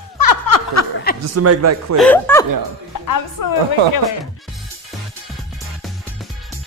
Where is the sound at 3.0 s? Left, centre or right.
Left.